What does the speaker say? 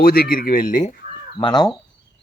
దగ్గరికి వెళ్ళి మనం.